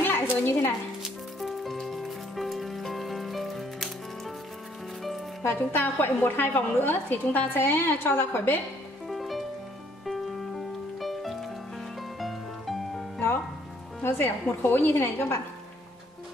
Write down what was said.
Lại rồi như thế này. Và chúng ta quậy 1-2 vòng nữa thì chúng ta sẽ cho ra khỏi bếp. Đó, nó dẻo một khối như thế này các bạn.